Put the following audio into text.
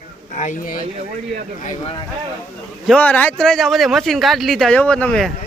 જો રાત રાત આ બધે મશીન કાઢી લીધા, જોવો તમે.